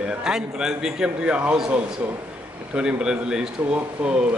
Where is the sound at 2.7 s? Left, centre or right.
Centre.